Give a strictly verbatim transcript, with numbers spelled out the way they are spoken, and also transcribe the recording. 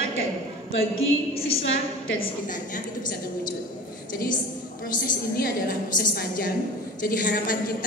Dan bagi siswa dan sekitarnya itu bisa terwujud. Jadi proses ini adalah proses panjang. Jadi harapan kita.